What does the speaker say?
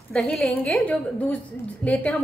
दही लेंगे, जो दूध लेते हैं हम।